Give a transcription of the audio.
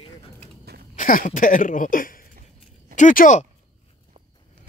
Perro. Chucho.